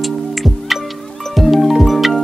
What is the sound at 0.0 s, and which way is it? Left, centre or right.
Music, centre.